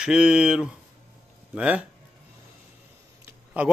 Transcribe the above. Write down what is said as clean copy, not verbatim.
Cheiro, né? Agora.